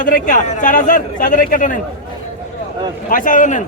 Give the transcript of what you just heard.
4000 4000 4000 টানেন, পয়সা নেন।